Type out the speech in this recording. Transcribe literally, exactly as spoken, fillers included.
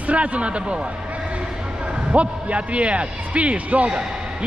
Сразу надо было. Оп, и ответ. Спишь долго.